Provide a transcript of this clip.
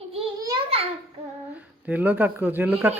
জিল্লু কাকু। জিল্লু কাকু, জিল্লু কাকু।